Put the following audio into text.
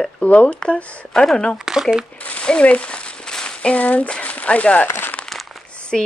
Lotus? I don't know. Okay. Anyways, and I got sea.